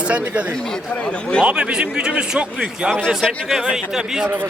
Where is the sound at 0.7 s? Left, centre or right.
Centre.